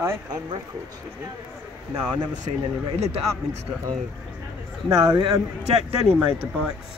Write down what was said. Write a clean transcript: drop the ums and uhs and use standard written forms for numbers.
Eh? And records, didn't he? No, I never seen any. He lived at Upminster. Oh. No, Jack Denny made the bikes.